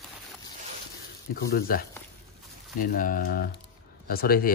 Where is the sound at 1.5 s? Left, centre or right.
Left.